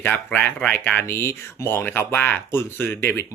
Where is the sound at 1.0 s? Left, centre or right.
Left.